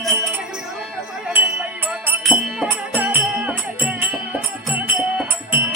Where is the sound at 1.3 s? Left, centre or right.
Right.